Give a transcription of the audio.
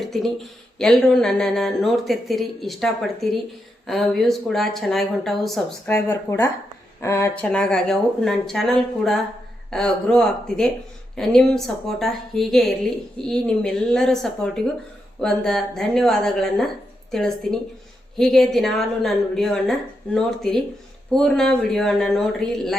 ಇರ್ತೀನಿ. ಎಲ್ಲರೂ ನನ್ನನ್ನು ನೋಡ್ತಿರ್ತೀರಿ, ಇಷ್ಟಪಡ್ತೀರಿ. ವ್ಯೂಸ್ ಕೂಡ ಚೆನ್ನಾಗಿ ಹೊಂಟಾವು, ಸಬ್ಸ್ಕ್ರೈಬರ್ ಕೂಡ ಚೆನ್ನಾಗಾಗ್ಯಾವು, ನನ್ನ ಚಾನಲ್ ಕೂಡ ಗ್ರೋ ಆಗ್ತಿದೆ. ನಿಮ್ಮ ಸಪೋರ್ಟ ಹೀಗೆ ಇರಲಿ. ಈ ನಿಮ್ಮೆಲ್ಲರ ಸಪೋರ್ಟಿಗೂ ಒಂದು ಧನ್ಯವಾದಗಳನ್ನು ತಿಳಿಸ್ತೀನಿ. ಹೀಗೆ ದಿನಾಲು ನನ್ನ ವಿಡಿಯೋವನ್ನು ನೋಡ್ತೀರಿ, ಪೂರ್ಣ ವಿಡಿಯೋವನ್ನು ನೋಡ್ರಿ.